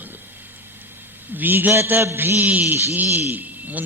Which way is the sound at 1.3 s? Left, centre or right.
Right.